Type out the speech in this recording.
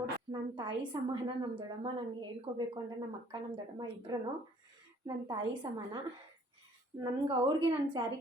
ನನ್ನ ತಾಯಿ ಸಮಾನ ನಮ್ಮ ದೊಡ್ಡಮ್ಮ. ನನಗೆ ಹೇಳ್ಕೋಬೇಕು ಅಂದರೆ ನಮ್ಮ ಅಕ್ಕ, ನಮ್ಮ ದೊಡ್ಡಮ್ಮ ಇಬ್ಬರೂ ನನ್ನ ತಾಯಿ ಸಮಾನ. ನನ್ಗೆ ಅವ್ರಿಗೆ ನನ್ನ ಸ್ಯಾರಿ.